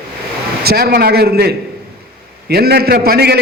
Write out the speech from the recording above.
சேர்மனாக இருந்தேன். எண்ணற்ற பணிகளை.